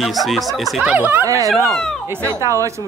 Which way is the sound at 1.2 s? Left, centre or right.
Right.